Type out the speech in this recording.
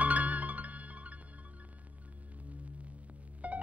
(no speech)